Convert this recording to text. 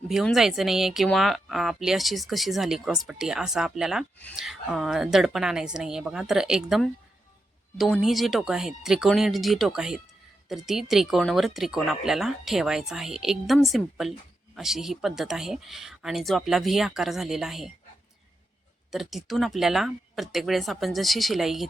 भिवून जायचं नाही आहे किंवा आपली अशीच कशी झाली क्रॉसपट्टी असं आपल्याला दडपण आणायचं नाही आहे. बघा, तर एकदम दोन्ही जी टोकं आहेत, त्रिकोणी जी टोकं आहेत, तर ती त्रिकोणवर त्रिकोण आपल्याला ठेवायचा आहे. एकदम सिंपल अशी ही पद्धत आहे. आणि जो आपला व्ही आकार झालेला आहे, तर तिथून आपल्याला प्रत्येक वेळेस आपण जशी शिलाई घेतली.